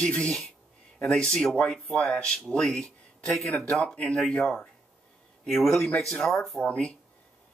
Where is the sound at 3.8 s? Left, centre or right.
Left.